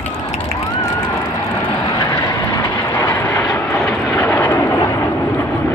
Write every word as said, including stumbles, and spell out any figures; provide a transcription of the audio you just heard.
(no speech)